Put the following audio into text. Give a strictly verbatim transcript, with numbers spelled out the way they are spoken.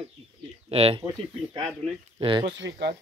É. Fosse fincado, né? É. Fosse fincado.